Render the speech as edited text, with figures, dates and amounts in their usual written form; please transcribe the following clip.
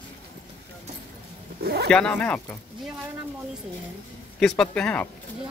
क्या नाम है आपका? जी, हमारा नाम मोनी सिंह है। किस पद पे हैं आप? जी।